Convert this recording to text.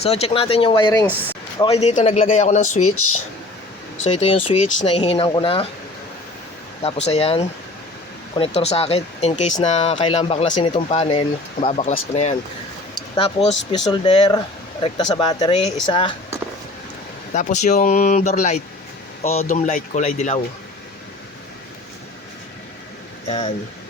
So check natin yung wirings. Okay, dito naglagay ako ng switch. So ito yung switch na ihinang ko na. Tapos ayan, connector socket in case na kailangan baklasin itong panel, babaklas ko na yan. Tapos fuse holder, rekta sa battery, isa. Tapos yung door light o dome light, kulay dilaw. Yan.